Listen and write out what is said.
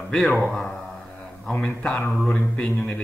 Davvero aumentarono il loro impegno nelle